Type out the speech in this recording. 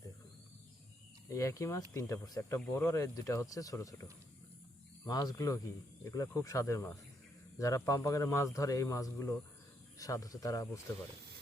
দেখুন, এই একই মাছ তিনটা পড়ছে, একটা বড় আর এই দুটা হচ্ছে ছোট ছোট। মাছগুলো কি, এগুলো খুব স্বাদের মাছ। যারা পাম্পাগারে মাছ ধরে এই মাছগুলো স্বাদ হচ্ছে তারা বুঝতে পারে।